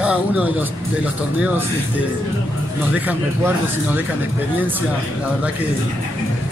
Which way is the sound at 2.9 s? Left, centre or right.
Centre.